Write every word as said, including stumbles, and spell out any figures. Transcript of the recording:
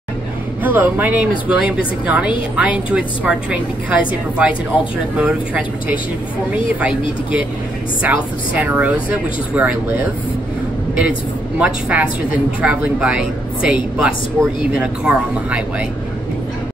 Hello, my name is William Bisignani. I enjoy the SMART train because it provides an alternate mode of transportation for me if I need to get south of Santa Rosa, which is where I live. And it's much faster than traveling by, say, bus or even a car on the highway.